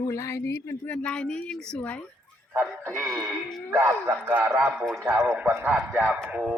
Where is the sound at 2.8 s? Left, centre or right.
Right.